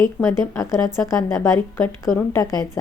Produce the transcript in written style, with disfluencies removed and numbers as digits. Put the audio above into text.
एक मध्यम आकाराचा कांदा बारीक कट करून टाकायचा.